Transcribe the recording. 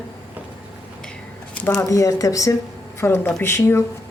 Daha diğer tepsim fırında pişiyor.